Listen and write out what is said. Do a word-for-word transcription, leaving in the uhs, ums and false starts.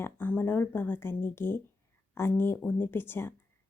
അമലോത്ഭവ കന്യകേ, അങ്ങേ ഒന്നിപ്പിച്ച.